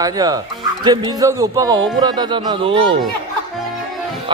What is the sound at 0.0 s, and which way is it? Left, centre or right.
Speech, centre.